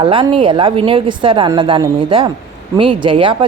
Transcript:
కాలాన్ని ఎలా వినియోగిస్తారు అన్నదాని మీద మీ.